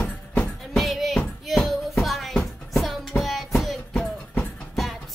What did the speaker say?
And maybe you will find somewhere to go. That's